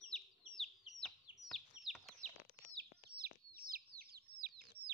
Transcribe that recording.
(no speech)